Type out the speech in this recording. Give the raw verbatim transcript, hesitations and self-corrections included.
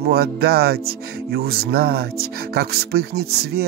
Отдать и узнать, как вспыхнет свет.